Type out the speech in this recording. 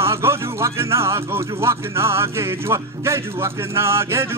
Goju wakana, goju wakana, geju, geju wakana, geju.